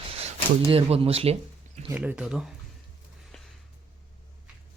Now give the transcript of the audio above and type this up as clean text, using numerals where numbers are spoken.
So ಇದೇ ಇರ್ಬೋದು mostly. ಎಲ್ಲೋಯ್ತು ಅದು?